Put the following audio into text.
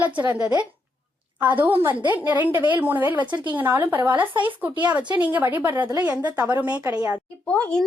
சிறந்தது. அதுவும் வந்து 2 வேல் 3 வேல் வச்சிருக்கீங்கனாலும் பரவாயில்ல, சைஸ் குட்டியா வச்சு நீங்க வழிபடுறதுல எந்த தவறுமே கிடையாது. இப்போ இந்த